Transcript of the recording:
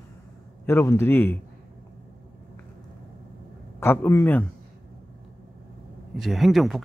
여러분들이 각 읍면 이제 행정복.